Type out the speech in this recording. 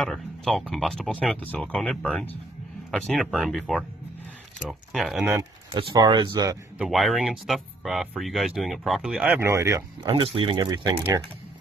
It's all combustible. Same with the silicone, it burns. I've seen it burn before. So yeah, and then as far as the wiring and stuff, for you guys doing it properly, I have no idea. I'm just leaving everything here.